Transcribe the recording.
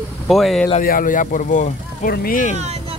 Pues la diablo ya por vos. Por mí.